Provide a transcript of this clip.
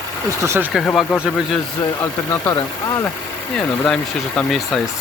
Już troszeczkę chyba gorzej będzie z alternatorem, ale nie no, wydaje mi się, że tam miejsca jest.